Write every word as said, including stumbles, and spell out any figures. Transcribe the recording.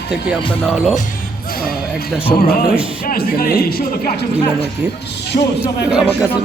থেকে আমরা না হলো এক দেড়শো মানুষ এখানে গেলাম আর কি। আমার কাছে।